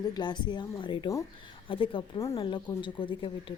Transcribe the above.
கிளாஸியாக மாறிடும். அதுக்கப்புறம் நல்லா கொஞ்சம் கொதிக்க விட்டுட்டு.